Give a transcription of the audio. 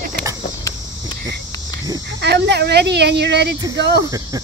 I'm not ready and you're ready to go.